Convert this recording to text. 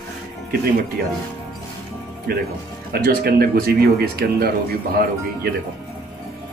कितनी मट्टी आ रही है, ये देखो। और जो इसके अंदर घुसी भी होगी, इसके अंदर होगी, बाहर होगी, ये देखो।